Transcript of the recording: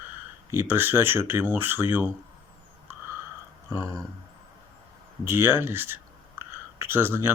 і присвячувати йому свою діяльність, то це знання.